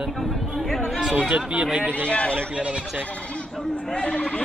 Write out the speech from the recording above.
सोजत भी है भाई, देखिए क्वालिटी वाला बच्चा है।